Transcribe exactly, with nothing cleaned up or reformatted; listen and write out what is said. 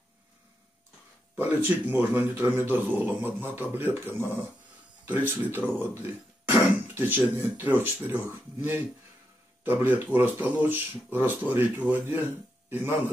Полечить можно нитромидазолом, одна таблетка на тридцать литров воды. В течение трёх-четырёх дней таблетку растолочь, растворить в воде и на ночь.